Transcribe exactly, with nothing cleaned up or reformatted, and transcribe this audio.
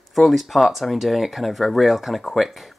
For all these parts, I've been doing it kind of a real kind of quick